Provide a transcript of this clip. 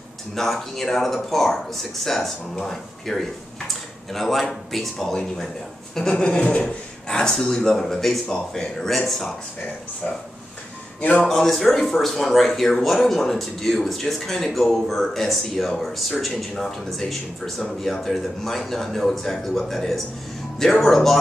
To knocking it out of the park with success online, period. And I like baseball innuendo. Absolutely love it. I'm a baseball fan, a Red Sox fan. So, you know, on this very first one right here, what I wanted to do was just kind of go over SEO, or search engine optimization, for some of you out there that might not know exactly what that is. There were a lot